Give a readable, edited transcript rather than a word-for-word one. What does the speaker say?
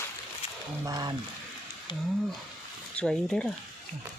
บาน อ๋อ สวยอยู่เด้อล่ะ